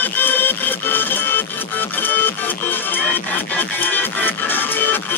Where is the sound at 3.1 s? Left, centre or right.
Left.